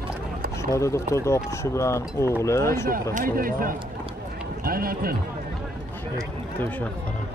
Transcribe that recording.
Shoda doktorni oqishi bilan o'g'li Shuhrat polvon. Ketdi o'sha qara.